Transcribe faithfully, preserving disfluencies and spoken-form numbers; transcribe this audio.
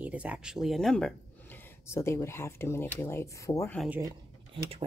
is actually a number. So they would have to manipulate four hundred twenty.